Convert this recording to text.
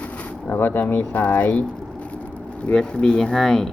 แล้วก็จะมีสาย USB ให้